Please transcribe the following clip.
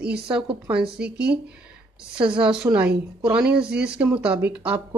ईसा को फांसी की सज़ा सुनाई। कुरान अज़ीज़ के मुताबिक आपको।